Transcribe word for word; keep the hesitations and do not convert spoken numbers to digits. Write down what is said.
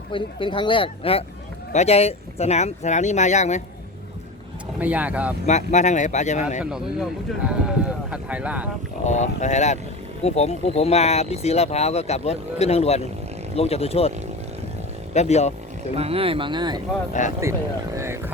เป็นเป็นครั้งแรกนะฮะป๋าใจสนามสนามนี้มายากไหม ไม่ยากครับ มามาทางไหนป๋าใจมาทางไหน ถนนอ่าหทัยราษฎร์ อ๋อไทยราชพวกผมพวกผมมาบิ๊กซีลาดพร้าวก็กลับรถขึ้นทางด่วนลงจตุโชติแป๊บเดียวถึง มาง่ายมาง่าย อ่า ติดเอ่อ